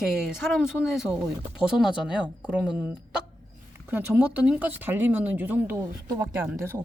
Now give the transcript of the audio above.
이렇게 사람 손에서 이렇게 벗어나잖아요. 그러면 딱 그냥 젖먹던 힘까지 달리면은 이 정도 속도밖에 안 돼서.